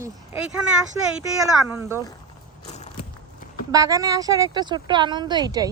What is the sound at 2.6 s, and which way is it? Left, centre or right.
Crushing, centre.